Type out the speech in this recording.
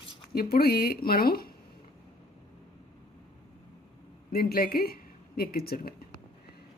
ఇప్పుడు ఈ మనం దీంట్లోకి ఎక్కించడమే.